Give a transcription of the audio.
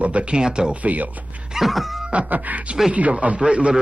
Of the Kanto field. Speaking of great literary.